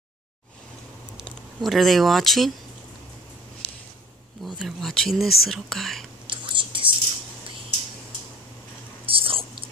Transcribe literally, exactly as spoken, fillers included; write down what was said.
What are they watching? Well, they're watching this little guy.